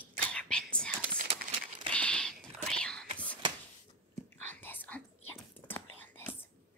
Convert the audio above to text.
Color pencils and crayons. On this, yeah, totally on this.